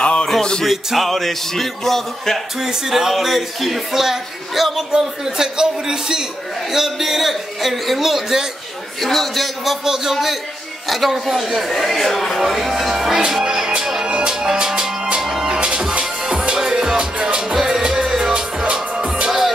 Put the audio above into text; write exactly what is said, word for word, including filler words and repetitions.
All that shit. All that shit. Big brother, Twin City Athletics, keep it fly. Yeah, my brother finna take over this shit. You know did that? And, and look, Jack. And look, Jack, if I fuck your bitch, I don't apologize.